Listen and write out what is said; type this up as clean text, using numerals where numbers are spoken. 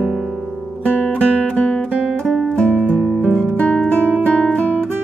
(no speech)